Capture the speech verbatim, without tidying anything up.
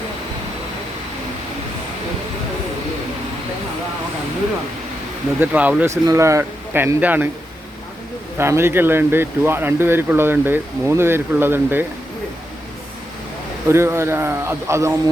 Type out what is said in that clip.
ഇന്നത്തെ ട്രാവലേഴ്സിനുള്ള ടെന്റാണ്. ഫാമിലിക്കുള്ളതുണ്ട്, ടു രണ്ട് പേർക്കുള്ളതുണ്ട്, മൂന്ന് പേർക്കുള്ളതുണ്ട്. ഒരു അത് അത്.